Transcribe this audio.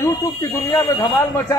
YouTube की दुनिया में धमाल मचा।